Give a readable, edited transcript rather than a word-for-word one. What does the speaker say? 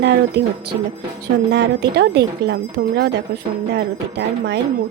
আরতি হচ্ছিল, সন্ধ্যা আরতিটাও দেখলাম, তোমরাও দেখো সন্ধ্যা আরতিটা। আর মায়ের।